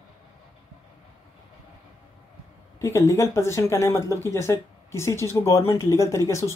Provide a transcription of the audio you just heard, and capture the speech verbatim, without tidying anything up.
ठीक है, legal position कहने का मतलब कि जैसे किसी चीज़ को गवर्नमेंट लीगल तरीके से।